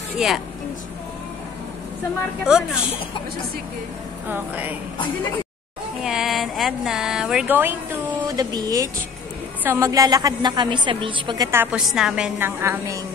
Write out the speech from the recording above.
Yeah. Sa market Oops. Na lang. Sige. Okay. Ayan, Edna. We're going to the beach. So, maglalakad na kami sa beach pagkatapos namin ng aming